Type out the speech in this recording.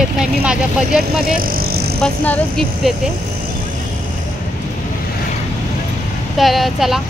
देत नाही, मी माझ्या बजेटमध्ये बसणारच गिफ्ट देते. तर चला.